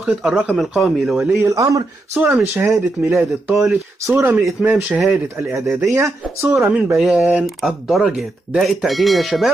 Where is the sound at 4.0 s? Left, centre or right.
Right.